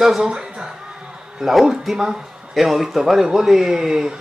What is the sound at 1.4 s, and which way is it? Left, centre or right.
A man's voice, centre.